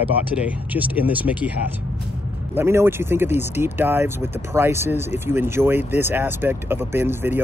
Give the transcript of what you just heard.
I bought today, just in this Mickey hat. Let me know what you think of these deep dives with the prices, if you enjoyed this aspect of a bins video.